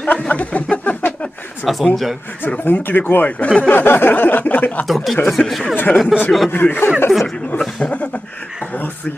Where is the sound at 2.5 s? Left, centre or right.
Left.